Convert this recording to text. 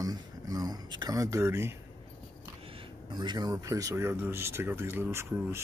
You know, it's kind of dirty. And we're just gonna replace it. All you gotta do is just take out these little screws.